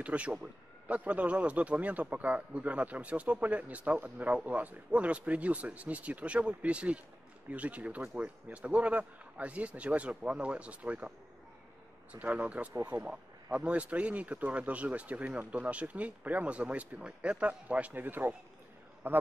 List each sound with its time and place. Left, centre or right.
0.0 s a man's voice: centre